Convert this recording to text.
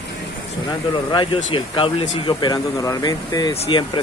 Sonando los rayos y el cable sigue operando normalmente, siempre.